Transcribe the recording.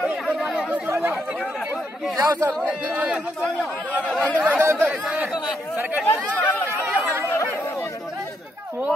जाओ सर। अंदर अंदर।